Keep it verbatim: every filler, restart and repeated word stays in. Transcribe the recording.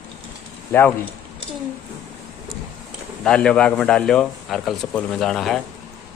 ले आओगी? डाल लो बैग में डाल लो, और कल स्कूल में जाना है।